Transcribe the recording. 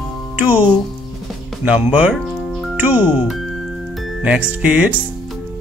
2. Number 2. Next kids.